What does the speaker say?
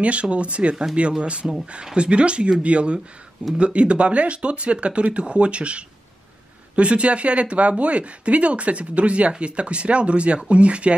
Замешивала цвет на белую основу. То есть берешь ее белую и добавляешь тот цвет, который ты хочешь. То есть у тебя фиолетовые обои. Ты видела, кстати, в «Друзьях» есть такой сериал «Друзьях». У них